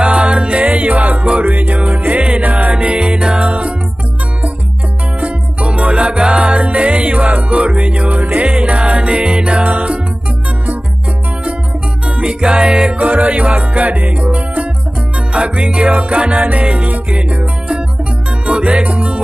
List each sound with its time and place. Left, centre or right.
0.0 s music: right
1.4 s music: right
2.5 s music: right
5.2 s music: right
6.4 s music: right
9.6 s music: right
12.2 s music: right
13.0 s music: right